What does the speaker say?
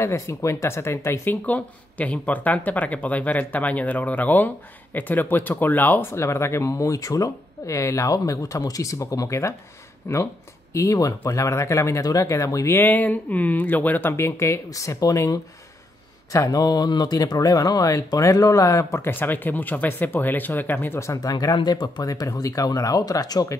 De 50 a 75, que es importante para que podáis ver el tamaño del ogro dragón. Este lo he puesto con la hoz, la verdad que es muy chulo. La hoz me gusta muchísimo cómo queda, ¿no? Y bueno, pues la verdad que la miniatura queda muy bien. Lo bueno también que se ponen, o sea, no tiene problema, ¿no? El ponerlo, porque sabéis que muchas veces pues el hecho de que las miniaturas sean tan grandes, pues puede perjudicar una a la otra, choque.